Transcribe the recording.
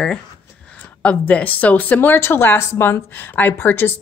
Of this. So similar to last month, I purchased